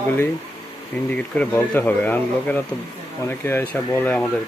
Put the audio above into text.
গুলি ইন্ডিকেট করে বলতে হবে। আর লোকেরা তো অনেকে এসে বলে আমাদের।